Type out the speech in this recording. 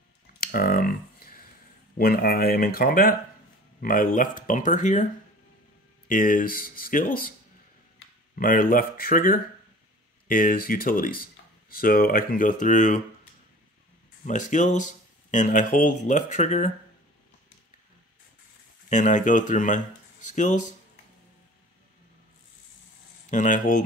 When I am in combat, my left bumper here is skills. My left trigger is utilities. So I can go through my skills and I hold left trigger and I go through my skills and I hold